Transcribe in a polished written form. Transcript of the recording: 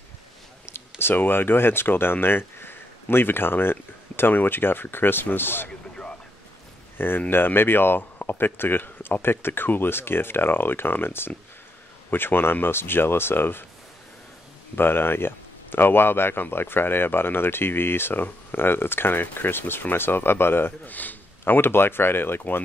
So go ahead and scroll down there, leave a comment, tell me what you got for Christmas, and maybe I'll pick the coolest gift out of all the comments and which one I'm most jealous of. But yeah, a while back on Black Friday, I bought another TV, so it's kind of Christmas for myself. I went to Black Friday at like 1.